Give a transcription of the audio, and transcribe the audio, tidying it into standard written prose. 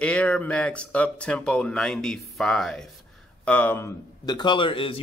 Air Max Uptempo 95. The color is,